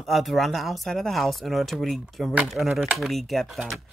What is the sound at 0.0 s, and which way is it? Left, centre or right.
Speech, centre.